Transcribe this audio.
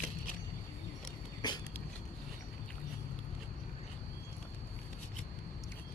(no speech)